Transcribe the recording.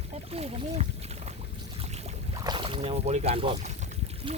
เป๊ปซี่ก็มี ยังมาบริการพร้อม